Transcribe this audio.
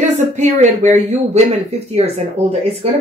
It is a period where you women 50 years and older, it's going to